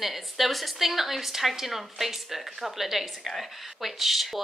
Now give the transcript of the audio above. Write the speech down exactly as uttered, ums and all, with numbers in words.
There was this thing that I was tagged in on Facebook a couple of days ago, which